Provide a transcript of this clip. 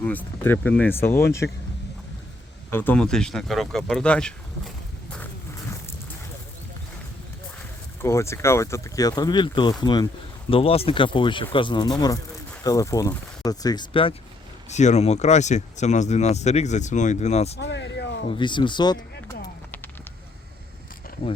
Ось тряпяний салончик, автоматична коробка передач. Кого цікавить, то такий автомобіль, телефонуємо до власника по вище вказаного номеру телефону. CX5 в сірому окрасі, це в нас 12 рік, за ціною 12 800. Ось.